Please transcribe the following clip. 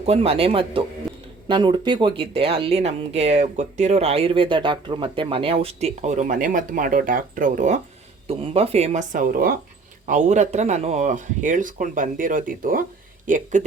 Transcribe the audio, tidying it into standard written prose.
ಒಂದು ಮನೆ ಮದ್ದು. ನಾನು ಉಡುಪಿಗೆ ಹೋಗಿದ್ದೆ. ಅಲ್ಲಿ ನಮಗೆ ಗೊತ್ತಿರೋರು ಆಯುರ್ವೇದ ಡಾಕ್ಟ್ರು ಮತ್ತು ಮನೆ ಔಷಧಿ ಅವರು, ಮನೆ ಮದ್ದು ಮಾಡೋ ಡಾಕ್ಟ್ರವರು ತುಂಬ ಫೇಮಸ್ ಅವರು. ಅವ್ರ ಹತ್ರ ನಾನು ಹೇಳಿಸ್ಕೊಂಡು ಬಂದಿರೋದಿದು. ಎಕ್ಕದ.